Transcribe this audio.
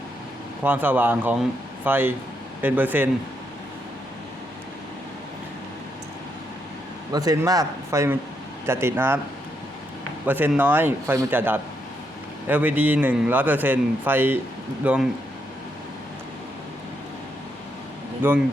ความสว่างของไฟเป็นเปอร์เซ็นต์ เปอร์เซ็นต์มากไฟมันจะติดนะครับ เปอร์เซ็นต์น้อยไฟมันจะดับ LED 100%ไฟดวง